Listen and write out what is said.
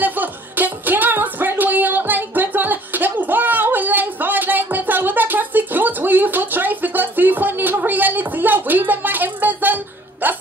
Level. Them can't spread we out like petal. Them war we life hard like metal. With a prosecute we for try fi go thief when in reality we them a embezzle. That's